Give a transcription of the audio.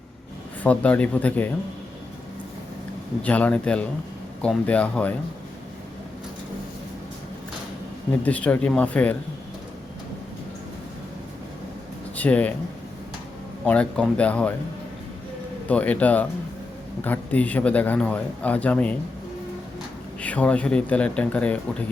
Padma depot থেকে জ্বালানি তেল কম দেওয়া হয়। নির্দিষ্ট একটি মাপের চেয়ে অনেক কম দেওয়া হয়, তো এটা ঘাটতি হিসেবে দেখানো হয়। আজ আমি সরাসরি তেলের ট্যাঙ্কারে উঠে।